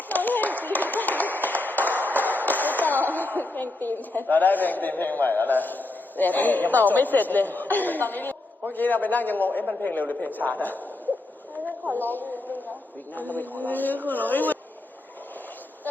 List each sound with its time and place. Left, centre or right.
0.1 s clapping: left
8.7 s a man's voice: left
11.9 s a sound: left
13.1 s a man's voice: left